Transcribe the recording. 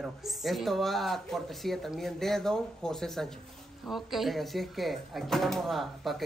Esto va a cortesía también de don José Sánchez. Ok. Así es que aquí vamos a, para que